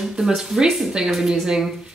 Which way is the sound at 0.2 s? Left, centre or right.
Centre.